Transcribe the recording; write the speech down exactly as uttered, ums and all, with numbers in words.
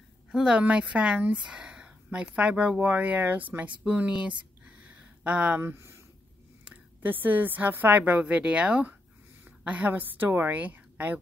Hello, my friends, my fibro warriors, my spoonies. Um, this is a fibro video. I have a story. I